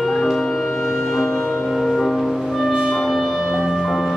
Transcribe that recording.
(no speech)